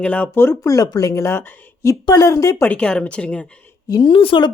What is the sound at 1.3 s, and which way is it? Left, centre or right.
Speech, left.